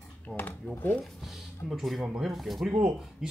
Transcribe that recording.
요거 한번 조립 한번 해볼게요. 그리고 이